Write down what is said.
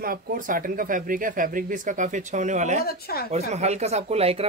आपको साटन का फैब्रिक है, फैब्रिक भी इसका काफी अच्छा होने वाला है। अच्छा। और इसमें हल्का सा आपको लाइक्रा।